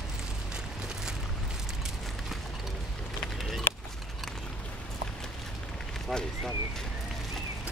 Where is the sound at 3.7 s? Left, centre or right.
Left.